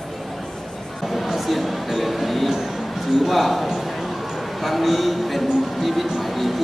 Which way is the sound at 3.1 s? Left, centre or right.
Centre.